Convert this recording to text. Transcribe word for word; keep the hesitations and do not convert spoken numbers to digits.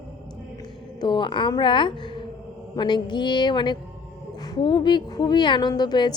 তো আমরা মানে গিয়ে মানে খুবই খুবই আনন্দ পেয়েছি।